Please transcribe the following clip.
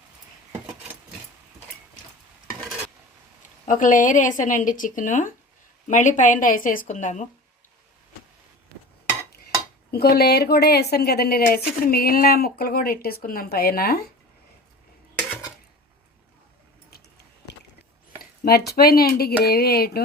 ఒక లేయర్ వేసానండి చికెను. మళ్ళీ పైన రైస్ వేసుకుందాము. ఇంకో లేయర్ కూడా వేసాను కదండి రైస్. ఇప్పుడు మిగిలిన ముక్కలు కూడా పెట్టేసుకుందాం పైన. మర్చిపోయినండి గ్రేవీ వేయటం.